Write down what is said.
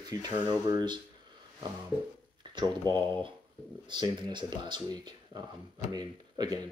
Few turnovers, control the ball. Same thing I said last week. I mean, again,